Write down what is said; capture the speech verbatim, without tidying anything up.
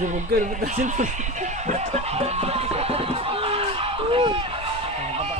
Bugil, ba't na cellphone?